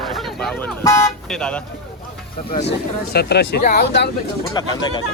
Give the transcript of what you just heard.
52. दादा, 1700. कुठला कांदा आहे काका?